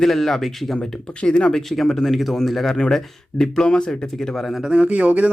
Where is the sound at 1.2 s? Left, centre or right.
Left.